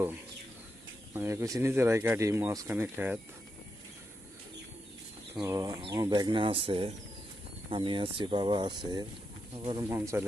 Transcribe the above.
মানে কইছি নিজেরাই কাটি মাঝখানে খেত। তো আমার ব্যাগনা আছে, আমি আছি, বাবা আছে, আবার মন চাইলে।